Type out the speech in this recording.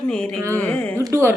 ದುಡ್ಡು.